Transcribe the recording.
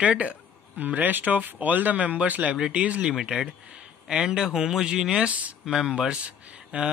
Rest of all the members liability is limited. And homogeneous members.